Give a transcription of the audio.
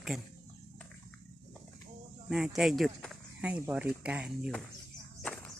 กัน น่าจะหยุดให้บริการอยู่